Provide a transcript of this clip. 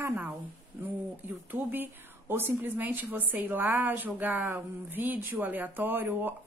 Canal no YouTube, ou simplesmente você ir lá jogar um vídeo aleatório ou